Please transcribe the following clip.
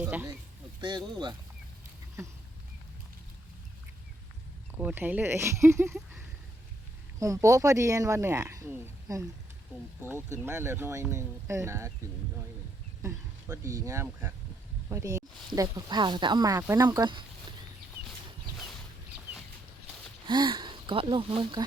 จ้ะ เอาเติ้งว่ะ โกดให้เลย หุ่มโป๊ะพอดีแม่นบ่เนื้อ อืม หุ่มโป๊ขึ้นมาแล้วหน่อยหนึ่ง เออ หนาขึ้นหน่อยหนึ่ง พอดีงามคัก พอดี ได้บักพร้าวแล้วก็เอาหมากไปนำก่อน เกาะลงเบิ่งก่อน